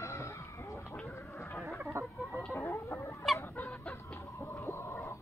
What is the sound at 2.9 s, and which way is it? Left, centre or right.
Chicken, left.